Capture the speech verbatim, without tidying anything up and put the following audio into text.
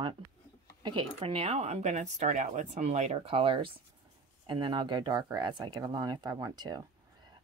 Okay, for now I'm gonna start out with some lighter colors, and then I'll go darker as I get along if I want to.